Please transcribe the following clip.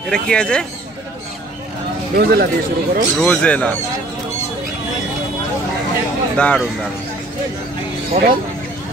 এটা কি আছে? রোজেলা দিয়ে শুরু করো। রোজেলা, দারুণ দারুণ। পটল।